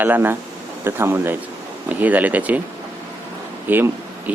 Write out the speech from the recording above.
आला ना तर थांबून जायचं. मग हे झाले त्याचे हे.